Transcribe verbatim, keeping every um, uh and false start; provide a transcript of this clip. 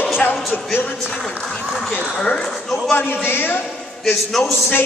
Accountability when people get hurt? Nobody there? There's no safety.